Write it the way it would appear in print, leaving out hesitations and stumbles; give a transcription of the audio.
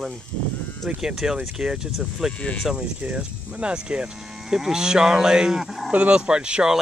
And really can't tell these calves. It's a flick here in some of these calves, but nice calves. Typically Charolais, for the most part, Charolais.